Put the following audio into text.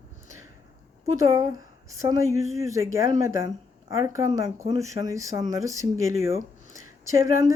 Bu da sana yüz yüze gelmeden arkandan konuşan insanları simgeliyor. Çevrende.